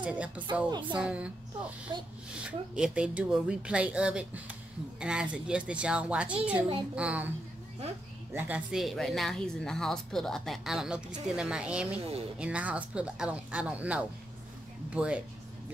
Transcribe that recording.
That episode soon. If they do a replay of it, and I suggest that y'all watch it too. Like I said, right now he's in the hospital. I don't know if he's still in Miami in the hospital. I don't know. But